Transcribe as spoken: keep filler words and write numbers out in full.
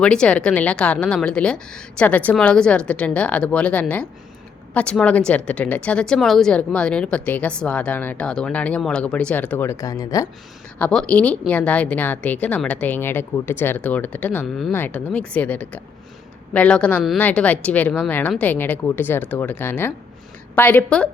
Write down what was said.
പൊടി ചേർക്കുന്നില്ല, കാരണം നമ്മളിതിൽ ചതച്ച മുളക് ചേർത്തിട്ടുണ്ട്, അതുപോലെ തന്നെ പച്ചമുളകും ചേർത്തിട്ടുണ്ട്. ചതച്ച മുളക് ചേർക്കുമ്പോൾ അതിനൊരു പ്രത്യേക സ്വാദാണ് കേട്ടോ. അതുകൊണ്ടാണ് ഞാൻ മുളക് പൊടി ചേർത്ത് കൊടുക്കാഞ്ഞത്. അപ്പോൾ ഇനി ഞാൻ ദാ ഇതിനകത്തേക്ക് നമ്മുടെ തേങ്ങയുടെ കൂട്ട് ചേർത്ത് കൊടുത്തിട്ട് നന്നായിട്ടൊന്ന് മിക്സ് ചെയ്തെടുക്കുക. വെള്ളമൊക്കെ നന്നായിട്ട് വറ്റി വരുമ്പം വേണം തേങ്ങയുടെ കൂട്ട് ചേർത്ത് കൊടുക്കാൻ. പരിപ്പ്.